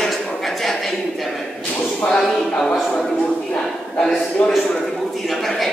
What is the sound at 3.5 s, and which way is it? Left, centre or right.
A man's voice, centre.